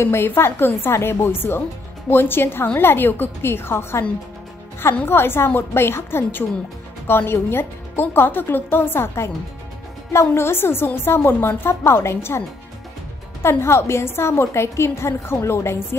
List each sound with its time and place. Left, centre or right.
0.0 s a woman's voice: left
5.0 s a woman's voice: left